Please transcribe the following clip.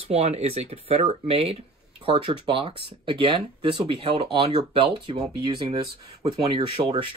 This one is a Confederate-made cartridge box. Again, this will be held on your belt. You won't be using this with one of your shoulder